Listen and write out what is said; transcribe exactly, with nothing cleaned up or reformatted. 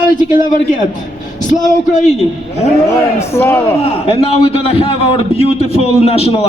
Reality can never get. Слава Україні! Героям слава! And now we're gonna have our beautiful national.